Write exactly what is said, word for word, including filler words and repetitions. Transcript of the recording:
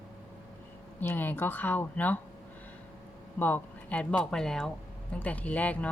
ยังไงก็เข้าเนาะ บอกแอดบอกไปแล้ว ตั้งแต่ทีแรกเนาะ